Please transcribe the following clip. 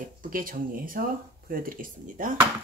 예쁘게 정리해서 보여드리겠습니다.